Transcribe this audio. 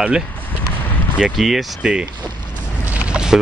Y aquí pues.